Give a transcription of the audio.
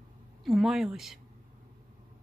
Умаялась.